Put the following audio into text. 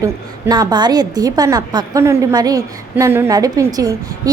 నా భార్య దీప నా పక్క నుండి మరీ నన్ను నడిపించి.